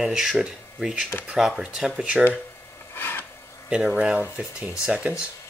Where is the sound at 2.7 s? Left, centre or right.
Left.